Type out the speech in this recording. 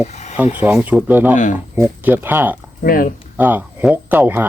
ทั้งสองชุดเลยเนาะ เออ 675 แม่น 695